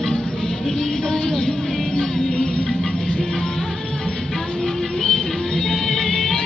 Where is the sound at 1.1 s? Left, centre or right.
Left.